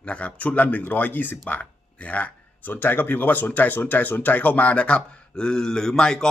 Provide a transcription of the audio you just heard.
นะครับชุดละ120 บาทนะฮะสนใจก็พิมพ์คำว่าสนใจสนใจสนใจเข้ามานะครับหรือไม่ก็